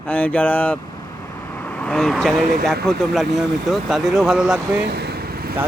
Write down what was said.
যারা চ্যানেলে দেখো তোমরা নিয়মিত, তাদেরও ভালো লাগবে।